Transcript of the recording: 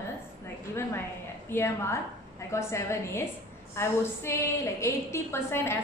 Like even my PMR, I got 7 A's. I would say like 80%